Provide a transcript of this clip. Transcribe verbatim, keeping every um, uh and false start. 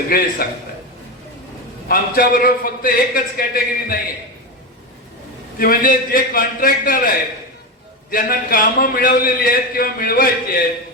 सगळे सांगतायत. आमच्या बरोबर फक्त एकच कॅटेगरी नाहीये, ती म्हणजे जे कॉन्ट्रॅक्टर आहेत, ज्यांना कामं मिळवलेली आहेत किंवा मिळवायची आहेत.